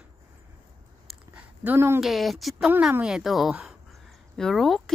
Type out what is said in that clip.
눈 온 게 쥐똥나무에도 요렇게.